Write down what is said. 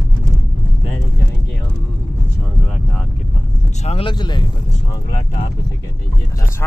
पहले जाएंगे हम छांगला टॉप के पास। छांगला चलेंगे पहले? छांगला टॉप उसे कहते हैं। ये।